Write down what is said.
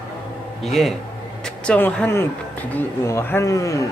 이게 특정 한 부분, 한.